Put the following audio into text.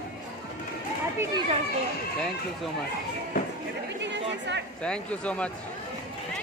Happy Teachers' Day. Thank you so much. Happy Teachers' Day, sir. Thank you so much.